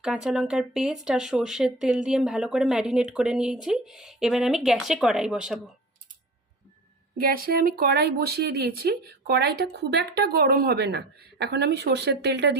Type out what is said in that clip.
কাঁচা লঙ্কার পেস্ট আর সর্ষের তেল দিয়ে আমি ভালো করে ম্যারিনেট করে নিয়েছি। এবার আমি গ্যাসে কড়াই বসাবো। গ্যাসে আমি কড়াই বসিয়ে দিয়েছি। কড়াইটা খুব একটা গরম হবে না। এখন আমি সর্ষের তেলটা।